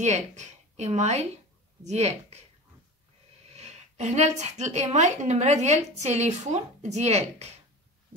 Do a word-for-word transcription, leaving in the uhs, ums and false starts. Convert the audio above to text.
ديالك، ايميل ديالك. هنا لتحت الإيميل النمرة ديال التليفون ديالك.